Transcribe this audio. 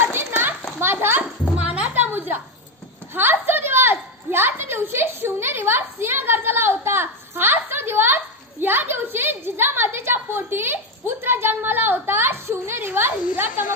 ना माझा मानाचा मुजरा. हाच तो दिवस, याच दिवशी शिवनेरीवर सिंह गरजला होता. हाच तो दिवस, या दिवशी जिजामातेच्या पोटी पुत्र जन्मला होता. शिवनेरीवर हिरा चमक.